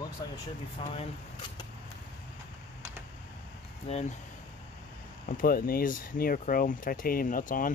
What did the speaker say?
Looks like it should be fine. Then I'm putting these neochrome titanium nuts on.